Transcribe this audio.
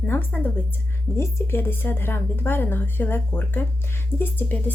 Нам знадобиться 250 г відвареного філе курки, 250